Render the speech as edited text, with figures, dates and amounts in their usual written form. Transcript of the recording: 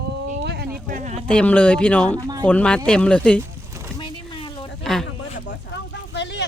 เต็มเลยพี่น้องขนมาเต็มเลย ไม่ได้มารถ อ่ะ ต้องไปเรียก